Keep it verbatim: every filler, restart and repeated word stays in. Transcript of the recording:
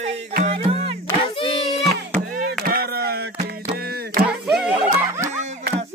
गरुन्।